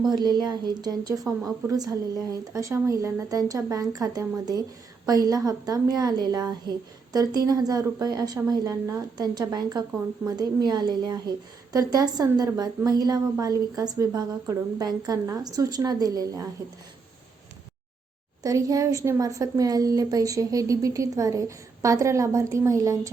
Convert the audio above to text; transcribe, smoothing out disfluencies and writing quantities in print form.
भरलेले आहेत, ज्यांचे फॉर्म अप्रूव्ह झालेले आहेत, अशा महिलांना त्यांच्या बँक खात्यामध्ये पहिला हप्ता मिळालेला आहे. तर 3000 रुपये अशा महिलांना त्यांच्या बँक अकाउंटमध्ये मिळालेले आहे. तर त्याच संदर्भात महिला व बालविकास विभागाकडून बँकांना सूचना दिलेल्या आहेत. तर ह्या योजनेमार्फत मिळालेले पैसे हे DBTद्वारे पात्र लाभार्थी महिलांच्या.